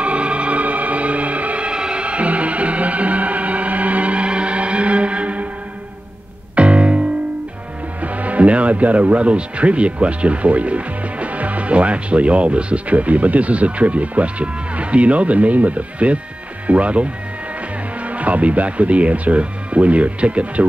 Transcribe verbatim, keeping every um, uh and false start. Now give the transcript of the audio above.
Now I've got a Rutles trivia question for you. Well, actually, all this is trivia, but this is a trivia question. Do you know the name of the fifth Ruttle? I'll be back with the answer when your ticket to